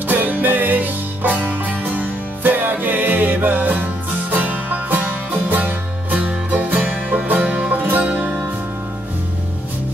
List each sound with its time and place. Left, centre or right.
0.1 s music: right